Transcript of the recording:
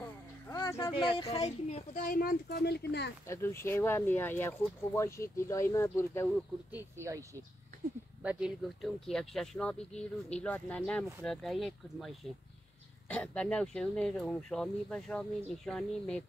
الله خیر کنه، خدا ایمان کامل کنه. از او شیوه میایه خوب خوبایشی، دلای ما برده و کرتی سیایشی. به دل گفتم که یک ششنا بگیرم، میلاد ننه مخوره ده یک کدمایشی. به نو شو میرم شامی به شامی، نشانی.